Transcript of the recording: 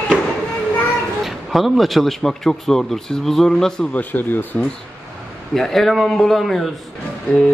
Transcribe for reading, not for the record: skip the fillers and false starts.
Hanımla çalışmak çok zordur. Siz bu zoru nasıl başarıyorsunuz? Ya eleman bulamıyoruz.